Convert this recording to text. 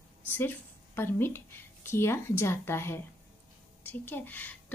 सिर्फ परमिट किया जाता है, ठीक है।